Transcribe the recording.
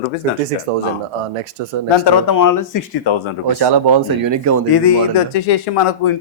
Rupees. 56,000. Next sir? దాని తర్వాత model 60,000 rupees. చాలా బాగుంది సార్, యూనిక్ గా ఉంది. ఇది వచ్చేసేసి మనకు.